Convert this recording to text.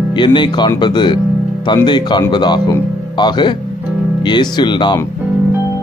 என்னை காண்பது தந்தை காண்பதாகும். ஆக இயேசுவில் நாம்.